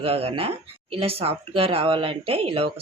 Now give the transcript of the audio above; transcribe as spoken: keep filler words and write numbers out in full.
ఇలా సాఫ్ట్గా రావాలంటే ఇలా ఒక.